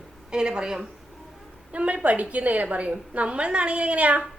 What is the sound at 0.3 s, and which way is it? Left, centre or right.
Speech, right.